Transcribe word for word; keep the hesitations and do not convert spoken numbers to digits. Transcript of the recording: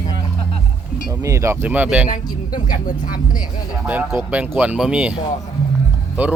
บ่มีดอกสิมาแบ่ง นั่งกินน้ำกันเหมือนสามแผนกนั่นแหละ แบ่งกกแบ่งกวนบ่มี บ่ครับ